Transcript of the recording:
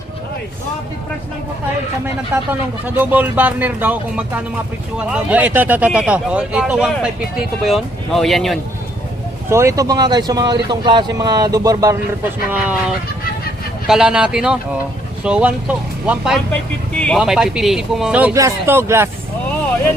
So update price lang po tayo sa may nagtatanong sa double burner daw kung magkano mga presyuhan daw. Oh, ito. Oh, ito 1550 ito ba 'yon? Oh, yan yun. So ito mga guys, sa mga ganitong klase mga double burner po sa mga kala natin, no? Oh. So 1 to 15 1550. 1550 po mga guys. So glass to, glass. Oo, yan.